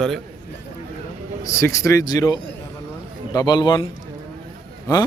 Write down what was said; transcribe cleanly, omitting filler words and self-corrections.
సరే, 63011.